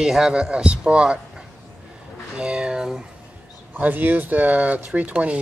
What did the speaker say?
You have a spot, and I've used a 320